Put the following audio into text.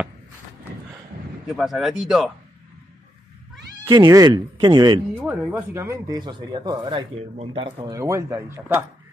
¿Qué pasa, gatito? ¿Qué nivel? ¿Qué nivel? Y bueno, y básicamente eso sería todo. Ahora hay que montar todo de vuelta y ya está.